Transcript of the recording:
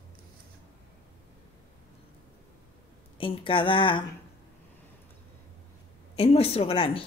En nuestro granny.